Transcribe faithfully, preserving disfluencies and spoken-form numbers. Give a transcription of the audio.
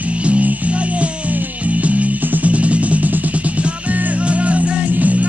Koniec! To my urodzeni.